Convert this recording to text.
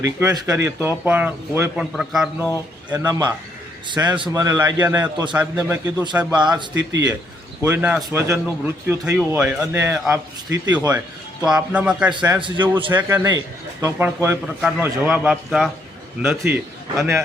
Request કરી તો પણ કોઈ પણ પ્રકારનો એનામાં સેન્સ મને લાગ્યા ને તો સાહેબને મેં કીધું, સાહેબ, આ સ્થિતિએ કોઈના સ્વજનનું મૃત્યુ થયું હોય અને આ સ્થિતિ હોય તો આપનામાં કાંઈ સેન્સ જેવું છે કે નહીં? તો પણ કોઈ પ્રકારનો જવાબ આપતા નથી અને.